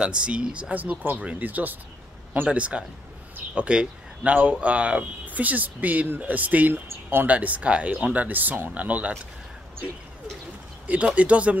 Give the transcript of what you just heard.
And seas has no covering. It's just under the sky. Okay. Now, fishes being staying under the sky, under the sun, and all that, it does them.